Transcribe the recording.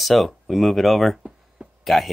So we move it over, got hit.